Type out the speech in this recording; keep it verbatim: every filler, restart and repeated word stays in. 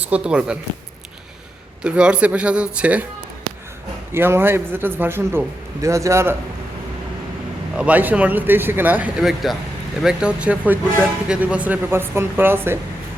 করতে পারবেন। তো ভিউয়ার্স, এর সাথে হচ্ছে ইয়ামাহা FZS version two, দুই হাজার বাইশের মডেল, তেইশে কেনা। এ বাইকটা এ বাইকটা হচ্ছে ফরিদপুর ব্যাট থেকে দুই বছরের পেপারস কমপ্লিট করা আছে।